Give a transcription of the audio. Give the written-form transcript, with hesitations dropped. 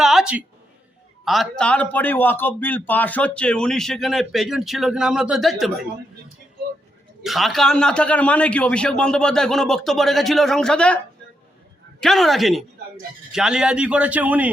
আছি। আর তারপরে ওয়াকফ বিল পাশ হচ্ছে, উনি সেখানে প্রেজেন্ট ছিল কিনা আমরা তো দেখতে পাই। থাকা আর না থাকার মানে কি? অভিষেক বন্দ্যোপাধ্যায় কোনো বক্তব্য রেখেছিল সংসদে? কেন রাখেনি? জালিয়াতি করেছে উনি।